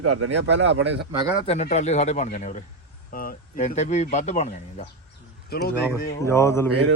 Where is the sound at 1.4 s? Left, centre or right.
Centre.